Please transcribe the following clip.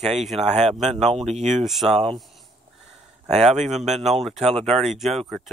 Occasion, I have been known to use some. Hey, I've even been known to tell a dirty joke or two.